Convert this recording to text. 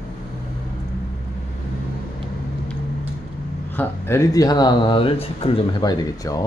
LED 하나하나를 체크를 좀 해봐야 되겠죠.